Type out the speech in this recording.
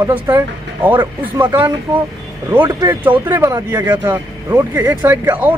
पदस्थ है और उस मकान को रोड पे चौतरे बना दिया गया था। रोड के एक साइड के और।